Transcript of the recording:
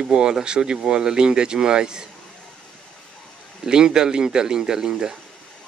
Bola, show de bola, linda demais. Linda, linda, linda, linda.